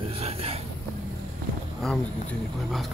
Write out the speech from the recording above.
I'm just gonna continue playing basketball.